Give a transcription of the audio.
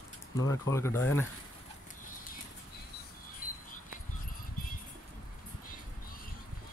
نویں کھول کے اڈائے نیں۔